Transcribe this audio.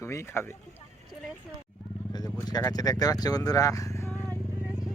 তুমিই খাবে। এই যে ফুচকা খাচ্ছে, দেখতে পাচ্ছ বন্ধুরা।